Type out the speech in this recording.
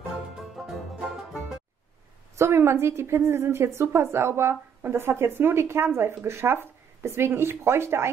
So wie man sieht, die Pinsel sind jetzt super sauber und das hat jetzt nur die Kernseife geschafft. Deswegen, ich bräuchte